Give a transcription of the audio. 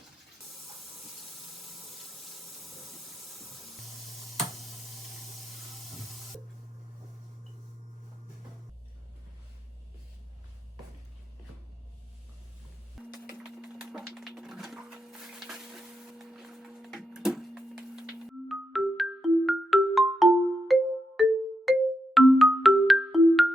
(no speech)